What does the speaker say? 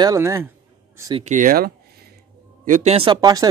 Ela, né? Sequei ela. Eu tenho essa pasta.